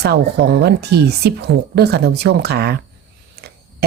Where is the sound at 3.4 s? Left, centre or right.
Right.